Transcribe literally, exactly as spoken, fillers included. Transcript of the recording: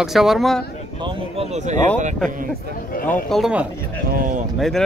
Aqcha bormi? Tamom qoldi. Olib qoldimi? Mayda.